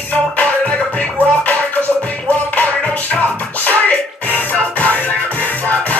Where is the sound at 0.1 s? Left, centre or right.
Left.